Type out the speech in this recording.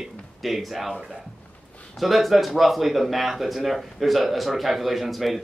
digs out of that. So that's roughly the math that's in there. There's a sort of calculation that's made.